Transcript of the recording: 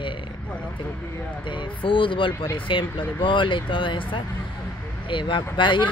De fútbol, por ejemplo, de vóley, toda esa, va a ir.